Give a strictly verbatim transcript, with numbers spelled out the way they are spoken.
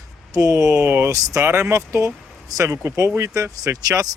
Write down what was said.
По старим авто все викуповуєте, все вчасно.